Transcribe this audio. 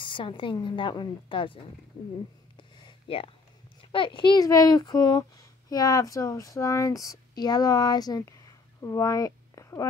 Something that one doesn't. Yeah. But he's very cool. He has those lines, yellow eyes, and white.